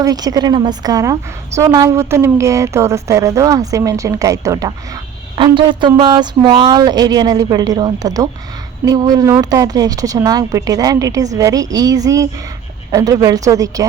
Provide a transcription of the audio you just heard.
ವೀಕ್ಷಕರೇ ನಮಸ್ಕಾರ. ಸೊ ನಾವಿವತ್ತು ನಿಮಗೆ ತೋರಿಸ್ತಾ ಇರೋದು ಹಸಿಮೆಣಸಿನ್ಕಾಯಿ ತೋಟ. ಅಂದರೆ ತುಂಬ ಸ್ಮಾಲ್ ಏರಿಯಾನಲ್ಲಿ ಬೆಳೆದಿರುವಂಥದ್ದು. ನೀವು ಇಲ್ಲಿ ನೋಡ್ತಾ ಇದ್ರೆ ಎಷ್ಟು ಚೆನ್ನಾಗಿ ಬಿಟ್ಟಿದೆ. And it is very easy ಅಂದರೆ ಬೆಳೆಸೋದಕ್ಕೆ.